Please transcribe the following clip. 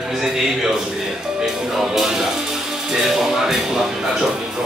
Bize değmiyoruz bile mümkün olduğunca. Telefonlar ve kulaklıklar çok.